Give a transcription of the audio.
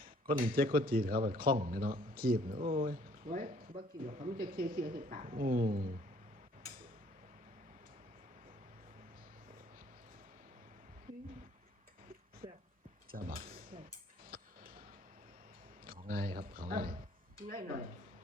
คนเจ๊กคนจีนเขาแบบคล่องเนี่ยเนาะคีบเนี่ยโอ้ย ไว้บ่กินหรอกเขามันจะเคี้ยวเคี้ยวใส่ปาก อืม แซ่บ ใช่ปะ แซ่บ เขาง่ายครับเขาง่าย ง่ายหน่อย